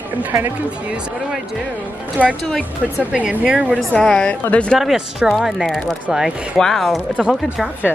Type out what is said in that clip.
I'm kind of confused. What do I do? Do I have to put something in here? What is that? Oh, there's got to be a straw in there, it looks like. Wow, it's a whole contraption.